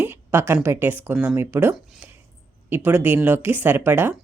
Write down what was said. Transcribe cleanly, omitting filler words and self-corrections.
పక్కన పెట్టేసుకుందాం. ఇప్పుడు దీనిలోకి సరిపడా